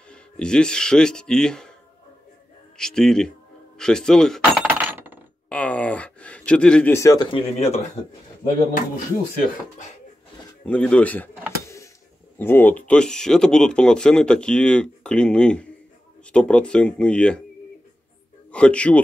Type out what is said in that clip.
Здесь 6,4. 6,4 миллиметра. Наверное, глушил всех на видосе. Вот, то есть это будут полноценные такие клины. Стопроцентные. Хочу.